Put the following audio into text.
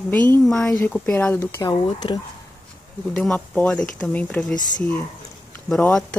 Bem mais recuperada do que a outra. Eu dei uma poda aqui também para ver se brota.